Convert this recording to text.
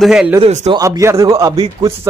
तो हेलो दोस्तों, अब यार देखो अभी कुछ